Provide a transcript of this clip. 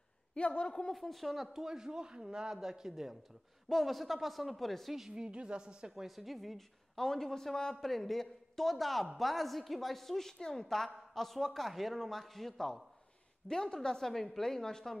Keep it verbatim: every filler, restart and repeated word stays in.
E agora, como funciona a tua jornada aqui dentro? Bom, você está passando por esses vídeos, essa sequência de vídeos, onde você vai aprender toda a base que vai sustentar a sua carreira no marketing digital. Dentro da Seven Play, nós também